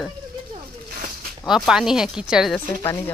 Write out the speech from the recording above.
वहाँ पानी है, कीचड़ जैसे पानी।